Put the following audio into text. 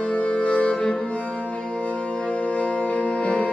(no speech)